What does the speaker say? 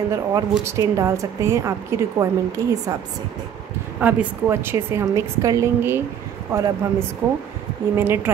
अंदर और would stand डाल सकते हैं आपकी रिक्वायरमेंट के हिसाब से। अब इसको अच्छे से हम मिक्स कर लेंगे और अब हम इसको, ये मैंने।